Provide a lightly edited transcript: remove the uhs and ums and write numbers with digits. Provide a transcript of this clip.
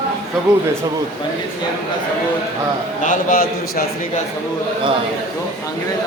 सबूत है, सबूत। पंडित नेहरू का सबूत, लाल बहादुर शास्त्री का सबूत। तो अंग्रेज।